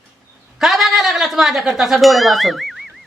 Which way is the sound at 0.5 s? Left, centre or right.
Centre.